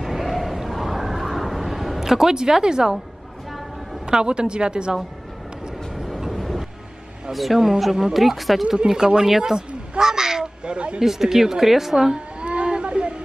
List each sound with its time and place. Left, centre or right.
0.0 s a sound: centre; by 3.0 s right
4.0 s a woman's voice: right
5.9 s vehicle: centre
7.3 s a woman's voice: centre
8.8 s a woman's voice: right
10.6 s speech: right
11.0 s a woman's voice: centre
12.1 s a sound: right